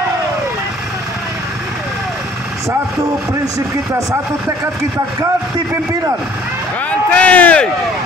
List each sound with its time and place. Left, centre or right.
3.5 s speech: right
6.9 s speech: centre